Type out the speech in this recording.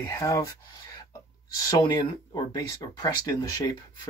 Have sewn in or based or pressed in the shape for